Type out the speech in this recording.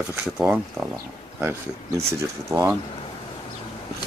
في الخيطان طلع هاي بنسج الخيطان.